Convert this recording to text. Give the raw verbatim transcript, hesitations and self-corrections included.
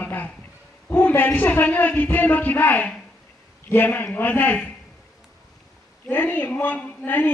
Mabaya. Kumbe alishafanyiwa kitendo kibaya. Jamani wazazi, yaani mwa, nani.